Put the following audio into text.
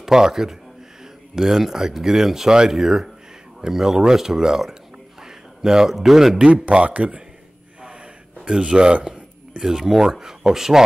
Pocket, then I can get inside here and mill the rest of it out. Now, doing a deep pocket is more, oh,